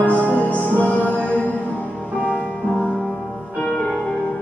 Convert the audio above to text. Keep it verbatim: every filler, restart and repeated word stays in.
This life.